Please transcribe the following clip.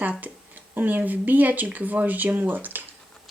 Taty. Umiem wbijać gwoździe młotkiem.